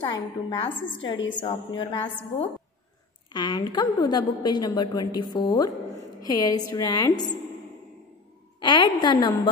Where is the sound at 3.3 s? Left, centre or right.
Centre.